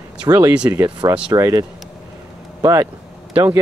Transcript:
It's real easy to get frustrated, but don't give